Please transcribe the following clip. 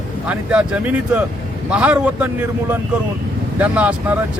आणि त्या जमिनीचं महार वतन निर्मूलन करून त्यांना असणारं.